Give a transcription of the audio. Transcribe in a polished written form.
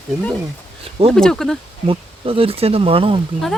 എന്താണ്? ഓ, മുട്ട തൊരിച്ചതിന്റെ മണമുണ്ട്.